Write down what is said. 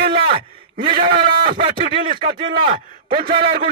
ལ། ཉེ་ཞ་རང་ལ་དྭགས་པ་ཆིག་སྒྲིལ་ལི་བཀའ་དྲིན་ལ། གོང་ས་ལ་དགུ།